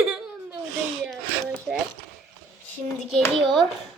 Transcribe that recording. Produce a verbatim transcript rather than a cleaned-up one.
Ne değil arkadaşlar. Şimdi geliyor.